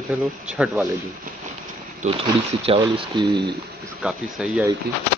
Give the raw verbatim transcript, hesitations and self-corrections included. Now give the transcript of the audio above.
थे लोग छठ वाले दिन, तो थोड़ी सी चावल इसकी काफ़ी सही आई थी।